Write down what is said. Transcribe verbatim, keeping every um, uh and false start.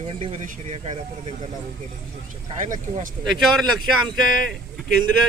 भिवंडीमध्ये शरिया कायदा परत एकदा लागू केला, काय नक्की वास्तव? त्याच्यावर लक्ष आमचे केंद्रीय.